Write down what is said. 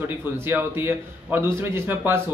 छोटी फुंसियाँ होती है और दूसरी में जिसमें पस।